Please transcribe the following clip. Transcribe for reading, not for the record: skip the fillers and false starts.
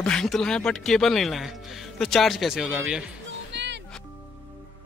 Bank तो लाए but cable नहीं लाए, तो चार्ज कैसे होगा अभी?